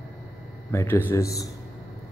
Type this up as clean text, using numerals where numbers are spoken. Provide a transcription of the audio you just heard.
Mattresses.